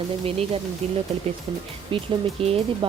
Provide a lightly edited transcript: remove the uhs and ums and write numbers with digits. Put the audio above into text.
వెనిగర్ని దీనిలో కలిపేసుకుని వీటిలో మీకు ఏది.